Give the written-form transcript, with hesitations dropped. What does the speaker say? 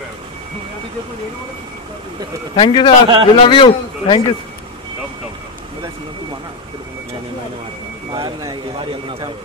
Thank you sir, we love you, thank you.